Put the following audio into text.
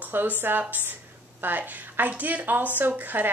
Close-ups, but I did also cut